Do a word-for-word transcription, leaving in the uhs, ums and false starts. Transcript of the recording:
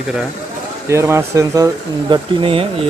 दिख रहा है। एयर मास सेंसर गट्टी नहीं है ये।